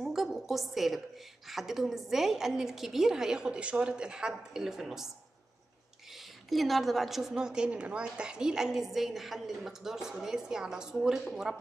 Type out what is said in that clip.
موجب وقوس سالب. هحددهم إزاي؟ قال لي الكبير هياخد إشارة الحد اللي في النص. قال لي النهارده بقى نشوف نوع تاني من أنواع التحليل. قال لي إزاي نحلل مقدار ثلاثي على صورة مربع.